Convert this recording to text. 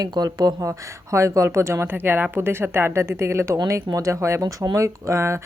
গল্প হয়, গল্প জমা থাকে। আর আপুদের সাথে আড্ডা দিতে গেলে তো অনেক মজা হয় এবং সময়।